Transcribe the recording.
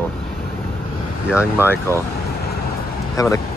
Young Michael having a